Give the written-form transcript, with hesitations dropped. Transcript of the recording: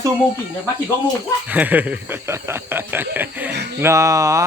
สู่หมู่กินเนี่ย มากินของหมู่กว่า เนา